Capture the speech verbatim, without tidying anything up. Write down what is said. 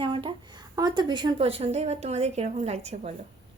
জামাটা আমার তো ভীষণ পছন্দ। এবার তোমাদের কীরকম লাগছে বলো।